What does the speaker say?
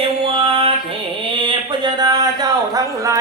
วาเทพยดาเจ้าทั้งหลาย